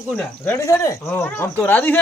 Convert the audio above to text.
Ready છે ને? આમ તો રાજી છે.